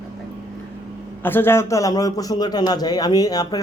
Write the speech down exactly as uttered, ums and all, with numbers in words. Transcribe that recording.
আচ্ছা, যাই হোক, তাহলে আমরা ওই প্রসঙ্গটা না যাই। আমি আপনাকে।